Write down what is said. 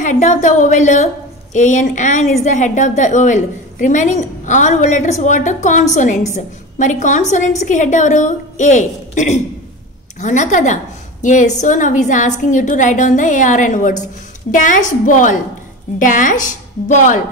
Head of the vowel? A N, an is the head of the vowel. Remaining all letters what? Consonants. మరి కాన్సోనెంట్స్కి head ఎవరు? ఏ, అవునా కదా? Yes. So now is asking you to write down the ARN words. Dash ball, dash ball.